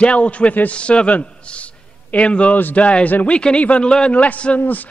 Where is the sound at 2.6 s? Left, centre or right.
Left.